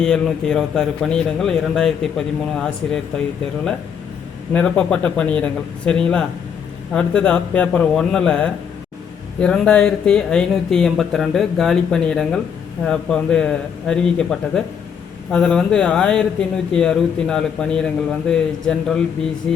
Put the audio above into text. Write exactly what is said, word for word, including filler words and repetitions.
எழுநூற்றி இருபத்தாறு பணியிடங்கள் இரண்டாயிரத்தி பதிமூணு ஆசிரியர் தகுதி தேர்வில் நிரப்பப்பட்ட பணியிடங்கள், சரிங்களா? அடுத்ததாக பேப்பர் ஒன்றில் இரண்டாயிரத்தி ஐநூற்றி எண்பத்தி ரெண்டு காலி பணியிடங்கள் இப்போ வந்து அறிவிக்கப்பட்டது. அதில் வந்து ஆயிரத்தி நூற்றி அறுபத்தி நாலு பணியிடங்கள் வந்து ஜென்ரல், பிசி.